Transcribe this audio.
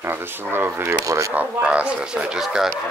Now this is a little video of what I call process. I just got